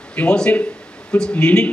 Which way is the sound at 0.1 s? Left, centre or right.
Centre.